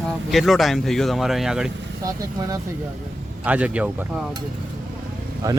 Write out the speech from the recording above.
કેટલો ટાઈમ થઈ ગયો તમારે અહીંયા આગળ? 7 એક મહિના થઈ ગયા છે. આ જગ્યા ઉપર? હા. અને